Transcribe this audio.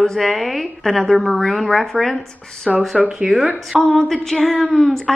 Another maroon reference. So, so cute. Oh, the gems. I